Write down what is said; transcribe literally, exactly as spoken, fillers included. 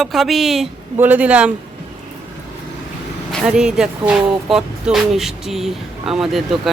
খাবি বলে দিলাম। আর এই দেখো কত মিষ্টি আমাদের দোকান।